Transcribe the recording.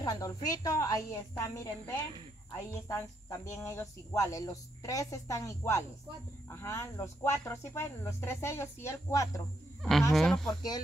Randolfito, ahí está, miren, ve, ahí están también ellos iguales, los tres están iguales. Cuatro. Ajá, los cuatro, sí, pues, los tres ellos y el cuatro. Ajá, solo porque él